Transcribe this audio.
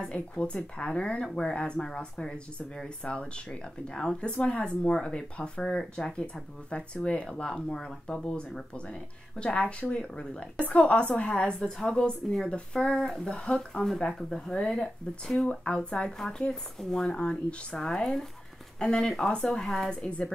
Has a quilted pattern, whereas my Rossclair is just a very solid straight up and down. This one has more of a puffer jacket type of effect to it, a lot more like bubbles and ripples in it, which I actually really like. This coat also has the toggles near the fur, the hook on the back of the hood, the two outside pockets, one on each side, and then it also has a zipper.